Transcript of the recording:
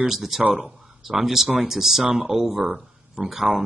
Here's the total. So I'm just going to sum over from column